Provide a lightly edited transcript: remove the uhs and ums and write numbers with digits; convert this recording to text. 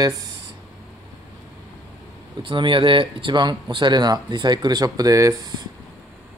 す。宇都宮で一番おしゃれなリサイクルショップです。